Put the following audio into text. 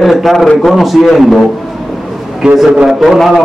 Él está reconociendo que se trató nada